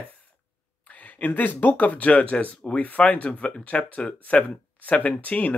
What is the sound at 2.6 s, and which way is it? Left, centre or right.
Speech, left.